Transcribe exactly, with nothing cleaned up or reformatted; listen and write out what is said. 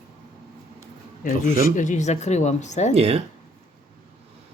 Owszem. Ja gdzieś, ja gdzieś zakryłam se. Nie.